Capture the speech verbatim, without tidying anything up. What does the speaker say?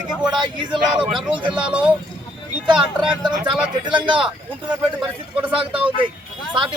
కూడా ఈ జిల్లాలో, కర్నూలు జిల్లాలో ఇంకా అంటరానితనం చాలా జటిలంగా ఉంటున్నటువంటి పరిస్థితి కొనసాగుతా ఉంది. సాటి.